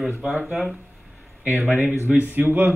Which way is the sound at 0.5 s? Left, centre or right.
Centre.